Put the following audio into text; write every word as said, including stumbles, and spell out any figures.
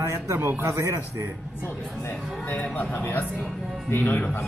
やったらもう数減らして。そうですね。で、まあ食べやすく、でいろいろ食べ